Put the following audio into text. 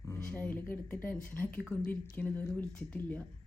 പക്ഷെ അതിൽ എടുത്ത് ടെൻഷനാക്കിക്കൊണ്ടിരിക്കണ, ഇതുവരെ വിളിച്ചിട്ടില്ല.